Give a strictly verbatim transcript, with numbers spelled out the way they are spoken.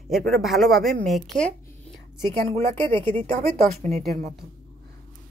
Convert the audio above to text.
এরপরে ভালোভাবে মেখে চিকেনগুলোকে রেখে দিতে হবে দশ মিনিটের মতো।